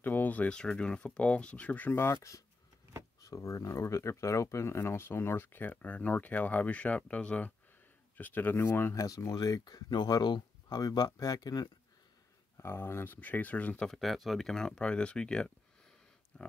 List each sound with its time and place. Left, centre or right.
0.0 s speech: left
2.0 s speech: left
8.9 s speech: left
9.3 s speech: left
12.5 s speech: left
13.8 s speech: centre